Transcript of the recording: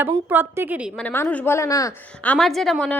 এবং প্রত্যেকেরই মানে মানুষ বলে না, আমার যেটা মনে।